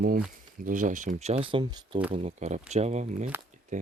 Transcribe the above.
Ближайшим часом в сторону Карапчева ми йти.